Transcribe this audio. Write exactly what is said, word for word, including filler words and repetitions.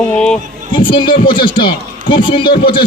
খুব সুন্দর প্রচেষ্টা, খুব সুন্দর প্রচেষ্টা।